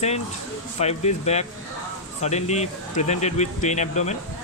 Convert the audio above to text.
Patient 5 days back suddenly presented with pain abdomen.